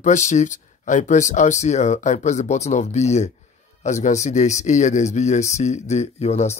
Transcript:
Press Shift and you press RCL and you press the button of B here. As you can see, there is A here, there is B here, C, D, you understand?